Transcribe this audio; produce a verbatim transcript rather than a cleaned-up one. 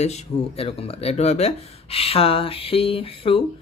হু, এরকমভাবে। এটা হবে হা হি হু।